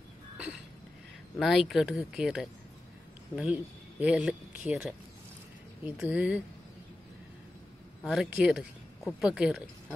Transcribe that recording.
நாய்க்கடுகு கீரை, நெல் வேலைக்கீரை, இது அரைக்கீரை, குப்பைக்கீரை.